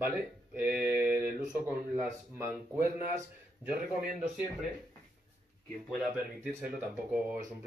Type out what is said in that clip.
¿Vale? El uso con las mancuernas, yo recomiendo siempre, quien pueda permitírselo, tampoco es un